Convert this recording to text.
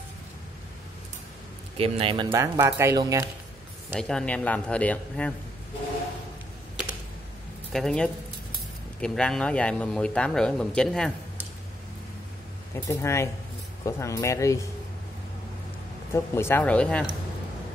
Kìm này mình bán 3 cây luôn nha, để cho anh em làm thợ điện ha. Cái thứ nhất, kìm răng nó dài 18 rưỡi 19 ha. Cái thứ hai của thằng Mary thước 16 rưỡi ha.